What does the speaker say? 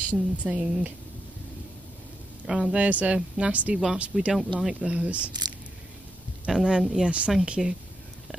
Thing. Oh, there's a nasty wasp. We don't like those. And then, yes, thank you.